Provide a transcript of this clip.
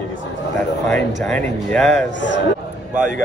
That fine dining, yes. Wow, you guys.